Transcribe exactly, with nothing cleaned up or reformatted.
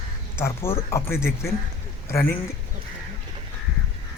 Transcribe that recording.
তারপর আপনি দেখবেন রানিং।